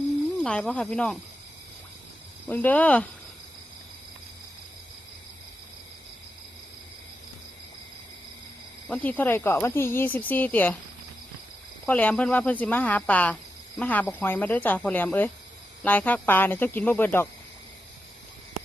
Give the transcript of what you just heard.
หลายบ่ค่ะพี่น้อง เบิ่งเด้อ วันที่เท่าไหร่เกาะวันที่24เตี่ย พ่อแหลมเพิ่นว่าเพิ่นสิมาหาปลามาหาบักหอยมาเด้อจ้ะพ่อแหลมเอ้ย หลายคักปลาเนี่ยเจ้ากินบ่เบิดดอก